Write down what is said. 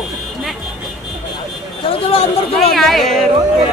चलो चलो अंदर चलो। नहीं आए।